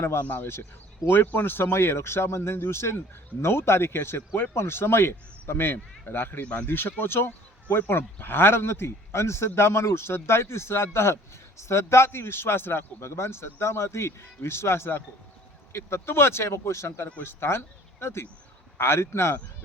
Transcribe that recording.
માનવામાં આવે છે. કોઈ પણ સમયે રક્ષાબંધન દિવસે 9 તારીખે છે, કોઈ પણ સમયે તમે રાખડી બાંધી શકો છો. કોઈ પણ ભાર નથી. અંધશ્રદ્ધામાં શ્રદ્ધાથી શ્રાદ્ધ, શ્રદ્ધાથી વિશ્વાસ રાખો. ભગવાન શ્રદ્ધામાંથી વિશ્વાસ રાખો, એ તત્વ છે, એમાં કોઈ શંકા, કોઈ સ્થાન નથી. આ રીતના.